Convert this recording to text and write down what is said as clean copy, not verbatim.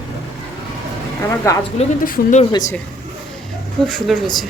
আমার গাছগুলো কিন্তু সুন্দর হয়েছে, খুব সুন্দর হয়েছে।